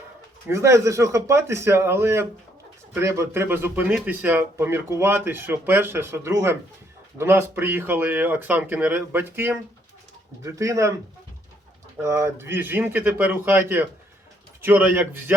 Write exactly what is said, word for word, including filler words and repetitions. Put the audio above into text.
Не знаю, за що хапатися, але треба, треба зупинитися, поміркувати, що перше, що друге. До нас приїхали Оксанкини ре- батьки, дитина, а, дві жінки тепер у хаті. Вчора як взяв.